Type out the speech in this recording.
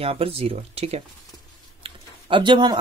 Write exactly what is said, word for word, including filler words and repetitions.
यहाँ पर जीरो है, ठीक है। अब जब हम